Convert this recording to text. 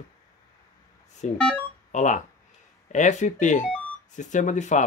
Sim. Olha lá. FP, sistema de fábrica.